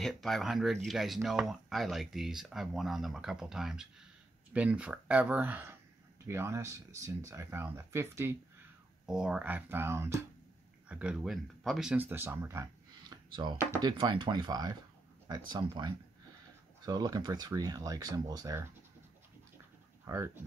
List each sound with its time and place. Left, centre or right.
0.0 s speech: centre
20.1 s speech: centre